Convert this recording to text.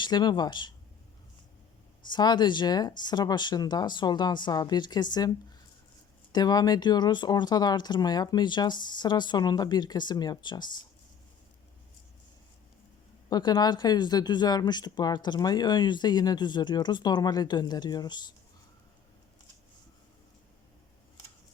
İşlemi var. Sadece sıra başında soldan sağa bir kesim devam ediyoruz. Ortada artırma yapmayacağız. Sıra sonunda bir kesim yapacağız. Bakın arka yüzde düz örmüştük bu artırmayı. Ön yüzde yine düz örüyoruz. Normale döndürüyoruz.